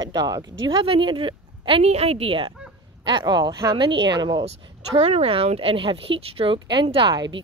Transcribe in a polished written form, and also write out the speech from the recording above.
Dog. Do you have any idea at all how many animals turn around and have heat stroke and die?